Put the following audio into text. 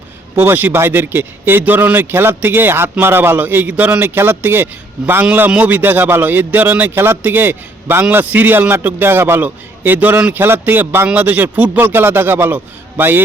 প্রবাসী ভাইদেরকে। এই ধরনের খেলার থেকে হাত মারা ভালো, এই ধরনের খেলার থেকে বাংলা মুভি দেখা ভালো, এই ধরনের খেলার থেকে বাংলা সিরিয়াল নাটক দেখা ভালো, এই ধরনের খেলার থেকে বাংলাদেশের ফুটবল খেলা দেখা ভালো। বা এই।